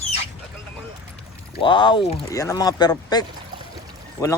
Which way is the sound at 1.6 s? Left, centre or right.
Centre.